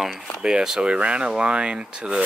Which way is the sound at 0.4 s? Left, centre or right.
Centre.